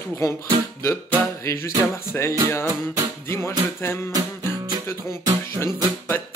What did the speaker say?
Tout rompre de Paris jusqu'à Marseille. Dis-moi je t'aime, tu te trompes, je ne veux pas.